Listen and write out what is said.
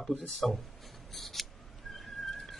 Posição.